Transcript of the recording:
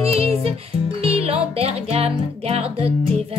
Venise, Milan, Bergame, garde tes